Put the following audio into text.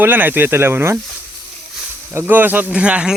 बोलला नाही तू येतला म्हणून. अगं स्वतः.